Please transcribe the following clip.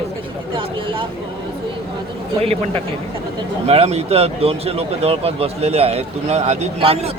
तिथे आपल्याला सोयी अजून पहिले पण टाकलेले. त्याबद्दल. मॅडम, इथं 200 लोक जवळपास बसलेले आहेत. तुम्हाला आधीच मागणी.